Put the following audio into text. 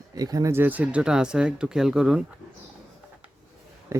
এখানে যে ছিদ্রটা আছে একটু খেয়াল করুন।